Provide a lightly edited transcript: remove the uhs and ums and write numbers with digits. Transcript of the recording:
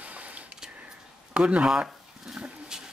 Good and hot.